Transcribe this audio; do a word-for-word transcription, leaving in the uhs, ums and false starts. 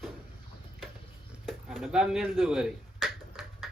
આ ડબ્બા મેલ દઉં વળી.